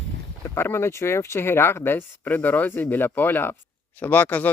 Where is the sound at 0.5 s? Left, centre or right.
Left.